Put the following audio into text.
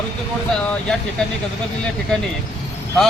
Maruti road या ठिकाणी गजबजलेल्या ठिकाणी हा.